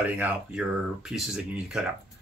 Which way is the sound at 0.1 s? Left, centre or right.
Centre.